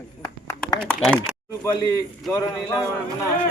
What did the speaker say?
Thank you. గౌరవనీయులైన.